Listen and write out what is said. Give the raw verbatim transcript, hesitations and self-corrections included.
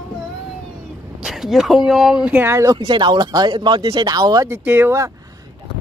Vô ngon ngay luôn, xây đầu lại, anh Bon chơi xây đầu á, chơi chiêu á.